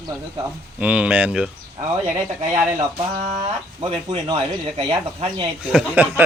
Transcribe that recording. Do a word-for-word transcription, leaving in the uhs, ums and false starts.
เบิ่งคือเก่า อืมแมนอยู่ เอาอยากได้จักรยานได้หรอป้าดบ่เป็นผู้น้อยๆด้วยจักรยานบักคันใหญ่เติบนี่